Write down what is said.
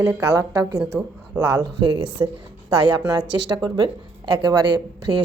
কালারটাও কিন্তু লাল হয়ে গেছে। তাই আপনারা চেষ্টা করবেন একেবারে ফ্রেশ।